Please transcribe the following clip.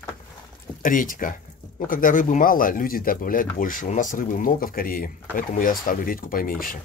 Редька. Ну, когда рыбы мало, люди добавляют больше. У нас рыбы много в Корее, поэтому я ставлю редьку поменьше.